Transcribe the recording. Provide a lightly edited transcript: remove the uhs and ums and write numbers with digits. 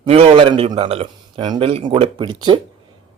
നീളമുള്ള രണ്ട് ചുണ്ടാണല്ലോ, രണ്ടിലും കൂടെ പിടിച്ച്.